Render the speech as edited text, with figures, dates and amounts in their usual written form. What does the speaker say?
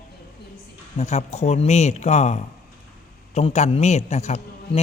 นะครับ โคนมีดก็ ตรงกันมีดนะครับ